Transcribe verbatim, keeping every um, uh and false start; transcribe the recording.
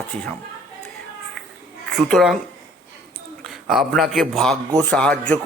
সুতরাং আপনাকে ভাগ্য সাহায্য।